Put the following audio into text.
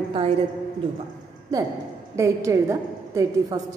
8000 രൂപ. Then date എഴുതാം, 31.